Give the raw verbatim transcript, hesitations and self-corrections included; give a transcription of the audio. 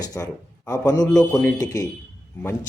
చేస్తారు. ఆ పనుల్లో కొన్నింటికి మంచి.